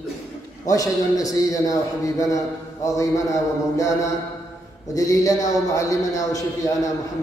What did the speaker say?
وأشهد أن سيدنا وحبيبنا وعظيمنا ومولانا ودليلنا ومعلمنا وشفيعنا محمد.